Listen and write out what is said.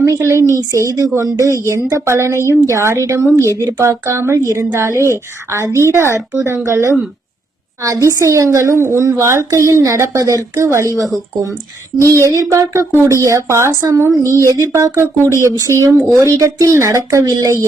கடமைகளை நீ செய்து கொண்டு எந்த பலனையும் யாரிடமும் எதிர்பார்க்காமல் இருந்தாலே அதீத அற்புதங்களும் அதிசயங்களும் உன் வாழ்க்கையில் நடப்பதற்கு வழிவகுக்கும். நீ எதிர்பார்க்கக்கூடிய பாசமும் நீ எதிர்பார்க்கக்கூடிய விஷயம் ஓரிடத்தில் நடக்கவில்லை.